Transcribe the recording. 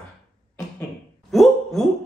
Woo, woo.